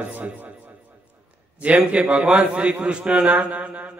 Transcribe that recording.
છે. જેમ કે ભગવાન શ્રી કૃષ્ણના.